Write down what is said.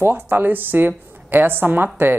Fortalecer essa matéria.